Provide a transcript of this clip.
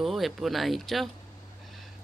예쁜 아이죠?